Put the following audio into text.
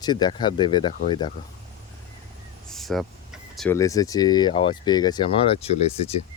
দেখা দেবে, দেখো ওই দেখো সব চলে এসেছে, আওয়াজ পেয়ে গেছে আমার আর চলে এসেছে।